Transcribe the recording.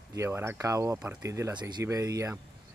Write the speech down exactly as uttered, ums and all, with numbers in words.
Llevar a cabo a partir de las seis y media.